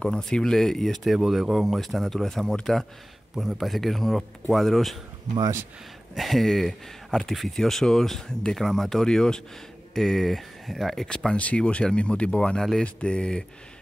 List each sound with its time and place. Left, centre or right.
0.3 s speech: centre
1.1 s a man's voice: centre
6.1 s a man's voice: centre
11.3 s speech: left